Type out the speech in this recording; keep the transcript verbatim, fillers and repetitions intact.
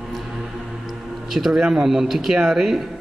Ci troviamo a Montichiari.